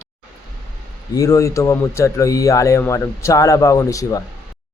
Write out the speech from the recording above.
ఈ రోజు తోవ ముచ్చట్లో ఈ ఆలయం మాత్రం చాలా బాగుంది శివ.